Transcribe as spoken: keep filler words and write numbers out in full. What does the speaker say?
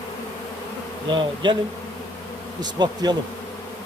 Ya gelin ispatlayalım.